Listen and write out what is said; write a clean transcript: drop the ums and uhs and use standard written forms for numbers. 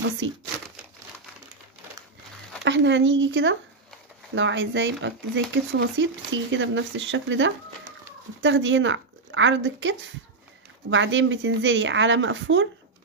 بسيط. فإحنا هنيجي كده، لو عايزاه يبقى زي كتف بسيط بتيجي كده بنفس الشكل ده، وبتاخدي هنا عرض الكتف، وبعدين بتنزلي على مقفول.